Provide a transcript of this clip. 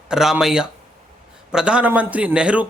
Ramayya. Pradhan Mantri Nehru.